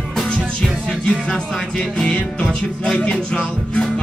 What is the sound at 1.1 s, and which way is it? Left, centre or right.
Music, left.